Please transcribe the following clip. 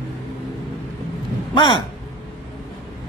បាទ។